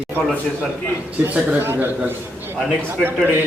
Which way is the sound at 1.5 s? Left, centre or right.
Right.